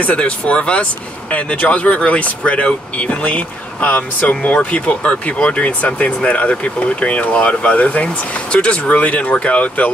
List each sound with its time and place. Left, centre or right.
0.0 s speech: left